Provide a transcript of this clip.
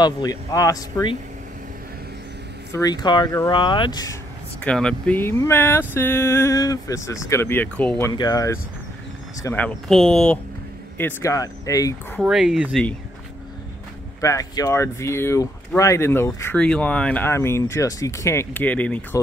Lovely Osprey 3-car garage. It's gonna be massive. This is gonna be a cool one, guys. It's gonna have a pool. It's got a crazy backyard view right in the tree line. I mean, just you can't get any closer.